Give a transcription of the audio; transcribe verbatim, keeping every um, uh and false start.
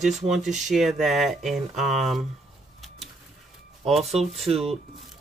Just want to share that, and um, also too,